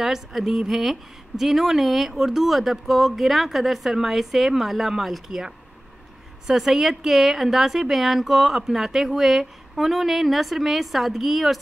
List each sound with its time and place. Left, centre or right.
0.0 s a woman's voice: centre